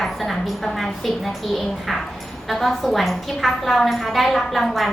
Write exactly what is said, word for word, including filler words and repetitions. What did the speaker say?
จากสนามบินประมาณ สิบ นาทีเองค่ะ แล้วก็ส่วนที่พักเรานะคะได้รับรางวัล